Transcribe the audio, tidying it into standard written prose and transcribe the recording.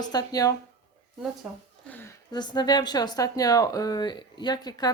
Ostatnio, no co? Zastanawiałam się ostatnio, jakie karty.